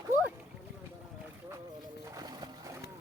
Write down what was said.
Good.